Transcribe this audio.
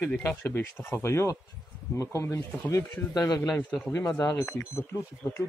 כדי כך שבהשתחוויות, במקום הזה משתחווים פשוט ידיים ורגליים, משתחווים עד הארץ, התבטלות, התבטלות.